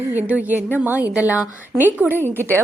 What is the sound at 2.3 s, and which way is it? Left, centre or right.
Speech, left.